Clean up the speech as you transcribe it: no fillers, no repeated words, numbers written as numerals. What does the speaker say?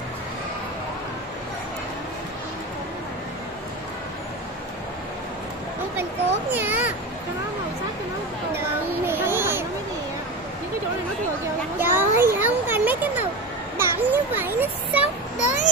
Không cần cốt nha. Cho nó màu sắc cho nó Đừng mẹ. Nó mới đẹp. Những cái chỗ này nó thừa kìa. Trời, không cần mấy cái màu đậm như vậy nó sốc đấy.